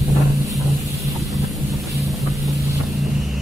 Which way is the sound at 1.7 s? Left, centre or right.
Right.